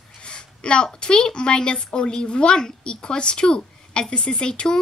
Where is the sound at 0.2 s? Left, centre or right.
Left.